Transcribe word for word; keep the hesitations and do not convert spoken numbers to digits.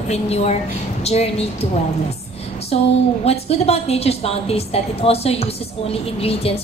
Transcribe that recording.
In your journey to wellness. So what's good about Nature's Bounty is that it also uses only ingredients.